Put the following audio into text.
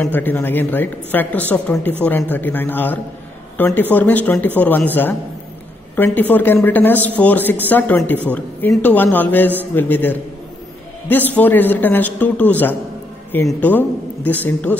And 39 again, right? Factors of 24 and 39 are 24 means 24 ones are 24 can be written as 4 6 are 24 into 1 always will be there. This 4 is written as 2 2s are into this into.